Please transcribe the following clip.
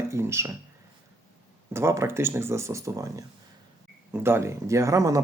Інше. Два практичних застосування. Далі, діаграма на